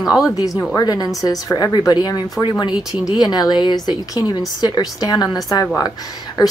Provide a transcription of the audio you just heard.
All of these new ordinances for everybody. I mean, 4118D in LA is that you can't even sit or stand on the sidewalk or